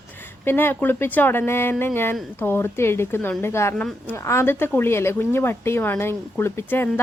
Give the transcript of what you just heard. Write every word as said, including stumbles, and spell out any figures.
പിന്നെ കുളിപ്പിച്ച ഉടനെ തന്നെ ഞാൻ തോർത്തി എടുക്കുന്നുണ്ട്. കാരണം ആദ്യത്തെ കുളിയല്ലേ, കുഞ്ഞു പട്ടിയുമാണ്, കുളിപ്പിച്ച എന്താ.